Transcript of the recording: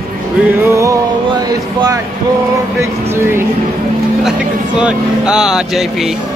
We will always fight for victory. Like a song. Ah, JP.